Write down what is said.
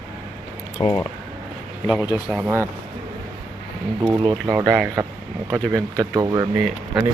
ก็ เราจะสามารถ ดูรถเราได้ครับ มันก็จะเป็นกระจกแบบนี้ อันนี้